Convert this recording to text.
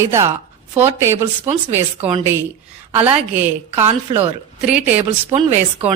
మైదా 4 table spoons వేసుకోండి. అలాగే cornflour 3 table spoon వేసుకోండి.